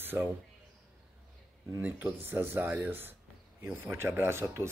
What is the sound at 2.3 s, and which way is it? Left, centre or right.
Speech, right.